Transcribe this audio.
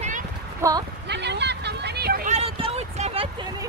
Ha? Nem láttam, te nézd! Előtte úgy szenvedtél.